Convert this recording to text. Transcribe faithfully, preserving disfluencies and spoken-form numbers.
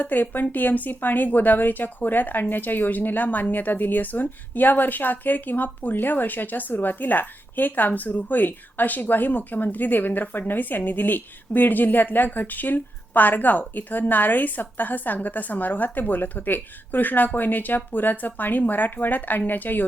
त्रेपन्न टीएमसी पाणी गोदावरीच्या खोऱ्यात आणण्याच्या योजनेला मान्यता दिली असून या वर्षाअखेर किंवा पुढल्या वर्षाच्या सुरुवातीला हे काम सुरू होईल, अशी ग्वाही मुख्यमंत्री देवेंद्र फडणवीस यांनी दिली. बीड जिल्ह्यातल्या घटशील पारगाव इथं नारळी सप्ताह सांगता समारोहात ते बोलत होते. कृष्णा कोयनेच्या पुराचं पाणी मराठवाड्यात आणण्याच्या.